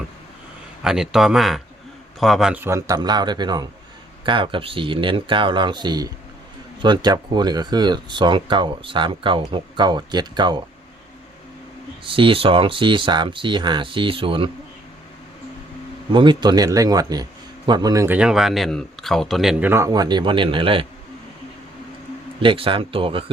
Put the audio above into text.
อันนี้ต่อมา พ่อบ้านสวนตำเล่าวได้พี่น้อง9กับ4เน้น9รอง4ส่วนจับคู่นี่ก็คือ29 39 69 79 42 43 45 40บ่มีตัวเน้นเลยงวดนี่งวดมื้อหนึงก็ยังว่าเน้นเข้าตัวเน้นอยู่เนาะงวดนี้บ่เน้นให้เลย เลข3ตัวก็คือ